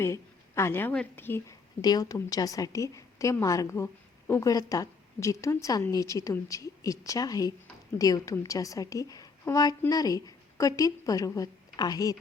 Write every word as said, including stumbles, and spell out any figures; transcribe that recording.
वेळ आल्यावरती देव तुमच्यासाठी ते मार्ग उघडतात जिथून चालण्याची तुमची इच्छा आहे. देव तुमच्यासाठी वाटणारे कठीण पर्वत आहेत.